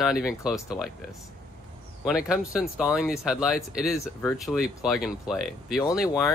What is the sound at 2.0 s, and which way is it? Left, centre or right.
Speech, centre.